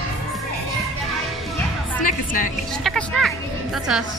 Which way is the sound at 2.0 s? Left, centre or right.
Left.